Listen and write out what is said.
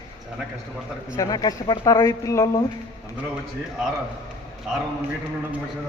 చాలా కష్టపడతారు. చాలా కష్టపడతారు ఈ పిల్లలు. అందులో వచ్చి 600 మీటర్లు మోసేది.